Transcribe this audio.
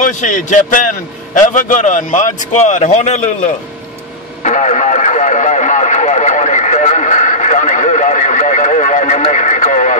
Japan. Have a good one. Mod Squad, Honolulu. Bye, Mod Squad. Bye, Mod Squad 27. Sounding good out of your back door, right, New Mexico.